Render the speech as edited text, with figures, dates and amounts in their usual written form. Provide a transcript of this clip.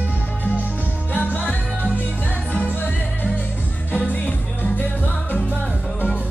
La palomita se fue, el niño quedó abrumado.